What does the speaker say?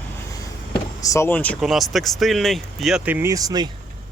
Салончик у нас текстильний, п'ятимісний.